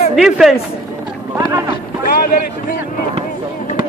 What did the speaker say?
Defense.